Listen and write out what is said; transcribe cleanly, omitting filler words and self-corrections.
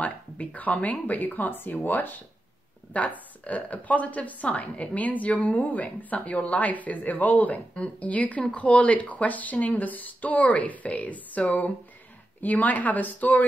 Becoming, but you can't see what. That's a positive sign. It means you're moving, your life is evolving. You can call it questioning the story phase. So you might have a story.